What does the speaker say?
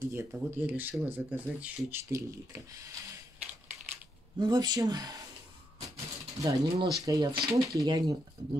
Где-то. Вот я решила заказать еще 4 литра. Ну, в общем, да, немножко я в шоке. Я не...